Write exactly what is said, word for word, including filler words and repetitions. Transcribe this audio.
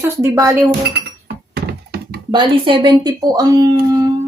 Di bali ho. Bali seventy po ang